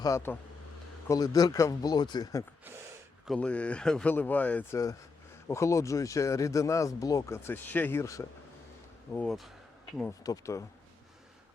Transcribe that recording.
Багато. Коли дирка в блоці, коли виливається охолоджуюча рідина з блока, це ще гірше. От. Ну, тобто.